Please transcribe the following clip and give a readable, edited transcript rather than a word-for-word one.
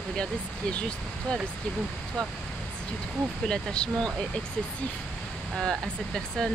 Regarder ce qui est juste pour toi, de ce qui est bon pour toi. Si tu trouves que l'attachement est excessif à cette personne,